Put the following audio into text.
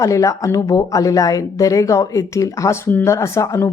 आलेला अनुभव आलेला आहे. दरेगाव येथील हा सुंदर असा अनुभव.